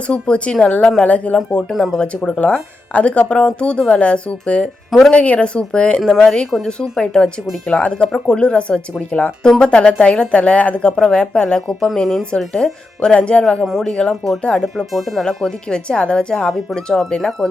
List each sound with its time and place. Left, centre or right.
0.1 s speech: centre
1.7 s speech: centre
2.0 s speech: centre
4.9 s speech: centre
5.1 s speech: centre
6.0 s speech: centre